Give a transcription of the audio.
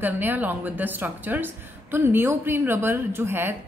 करने हैं along with the structures. तो नियोप्रीन रबर जो है